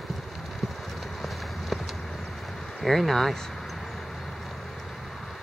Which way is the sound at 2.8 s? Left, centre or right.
Centre.